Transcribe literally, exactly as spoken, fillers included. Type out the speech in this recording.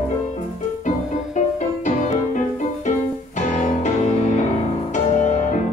(no speech)